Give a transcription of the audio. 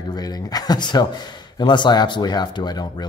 Aggravating. So unless I absolutely have to, I don't really.